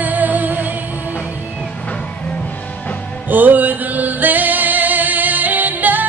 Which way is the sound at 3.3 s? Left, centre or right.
Right.